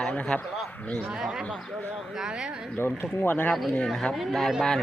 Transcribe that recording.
นะครับ นี่นะครับ โดนทุกงวดนะครับนี่นะครับ ได้บ้าน